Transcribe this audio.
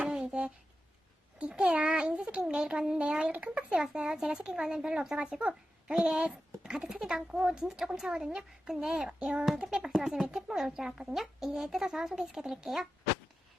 이제 디테랑 인쇄 시킨 게 이렇게 왔는데요. 이렇게 큰 박스에 왔어요. 제가 시킨 거는 별로 없어가지고 여기에 가득 차지도 않고 진짜 조금 차거든요. 근데 이 택배 박스 왔으면 택배에 올 줄 알았거든요. 이제 뜯어서 소개시켜드릴게요.